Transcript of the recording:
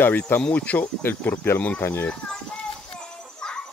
Habita mucho el turpial montañero.